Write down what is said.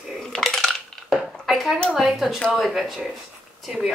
I kind of like Ochoa Adventures, to be